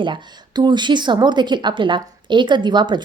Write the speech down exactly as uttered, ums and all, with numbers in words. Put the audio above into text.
तुळशी समोर देखील आपल्याला एक दिवा प्रज्वलित.